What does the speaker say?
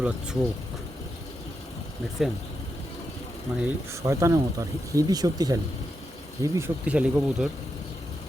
চোখ দেখছেন, মানে শয়তানের মতো, আর হেভি শক্তিশালী, হেভি শক্তিশালী কবুতর।